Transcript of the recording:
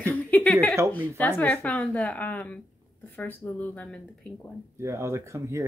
Here, help me find That's where I found the first Lululemon, the pink one. Yeah, I was like, come here,